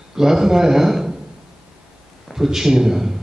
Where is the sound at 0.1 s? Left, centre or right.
Centre.